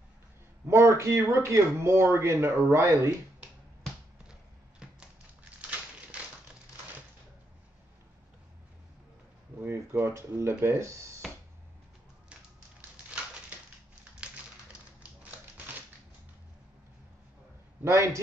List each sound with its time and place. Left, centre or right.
0.7 s speech: right
4.3 s a sound: centre
5.6 s crushing: centre
9.6 s speech: right
17.8 s speech: right